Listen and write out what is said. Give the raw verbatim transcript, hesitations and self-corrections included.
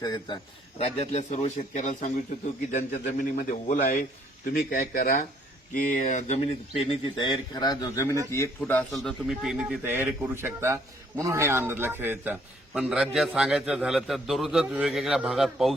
घ्यायचा. राज्यातल्या सर्व शेतकऱ्याला सांगू इच्छितो की ज्यांच्या जमिनीमध्ये ओल आहे, तुम्ही काय करा की अ, जमिनीत पेरणीची तयारी करा. ज- जमिनीत एक फूट असेल तर तुम्ही पेरणीची तयारी करू शकता, म्हणून हे अंदाज लक्षात घ्यायचा. पण राज्यात सांगायचं झालं तर दररोजच वेगवेगळ्या भागात पाऊस.